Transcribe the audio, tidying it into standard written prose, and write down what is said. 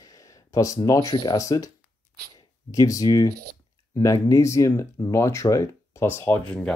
plus nitric acid gives you magnesium nitrate plus hydrogen gas.